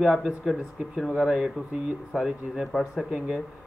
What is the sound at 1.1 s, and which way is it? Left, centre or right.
A man's voice, right.